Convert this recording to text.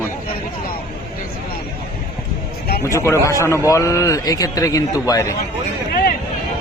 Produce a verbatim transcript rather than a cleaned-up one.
উঁচু করে ভাসানো বল, এক্ষেত্রে কিন্তু বাইরে।